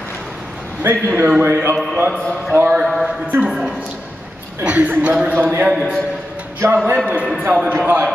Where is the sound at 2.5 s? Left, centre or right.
Right.